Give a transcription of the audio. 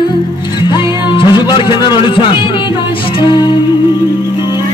Çocuklar kenara lütfen. Yeni baştan.